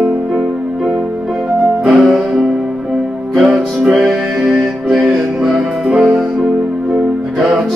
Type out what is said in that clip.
I got strength in my mind. I got